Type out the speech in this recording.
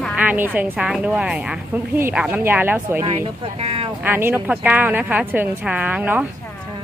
มีเชิงช้างด้วยอ่ะคุณพี่อาบน้ำยาแล้วสวยดี นพเก้า นี่นพเก้านะคะ เชิงช้างเนาะ